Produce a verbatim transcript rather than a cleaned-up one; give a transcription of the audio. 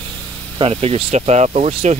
Trying to figure stuff out, but we're still